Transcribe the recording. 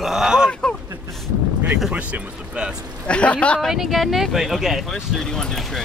Getting pushed in was the best. Are you going again, Nick? Wait, okay. Push or do you want to do a trick?